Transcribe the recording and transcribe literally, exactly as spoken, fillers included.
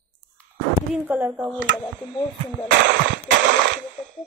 Green colour का वूल लगाती हूँ, बहुत सुंदर लगता है। तो चलो शुरू करते हैं।